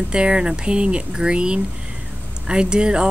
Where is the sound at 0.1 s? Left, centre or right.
Centre.